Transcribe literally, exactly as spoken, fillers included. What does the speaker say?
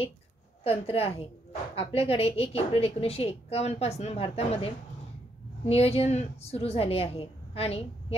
एक तंत्र आहे. आपल्याकडे एक एप्रिल एकोणीसशे एक्कावन्नपासून भारतामध्ये नियोजन सुरू झाले आहे आणि.